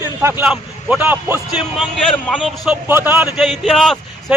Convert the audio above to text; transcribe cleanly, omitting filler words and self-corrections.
থাকলাম। গোটা পশ্চিমবঙ্গের মানব সভ্যতার যে ইতিহাস, সেই